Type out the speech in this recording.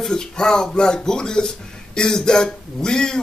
As proud black Buddhists is that we